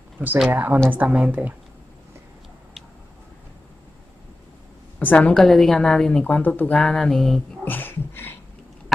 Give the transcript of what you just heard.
O sea, honestamente. O sea, nunca le diga a nadie ni cuánto tú ganas, ni.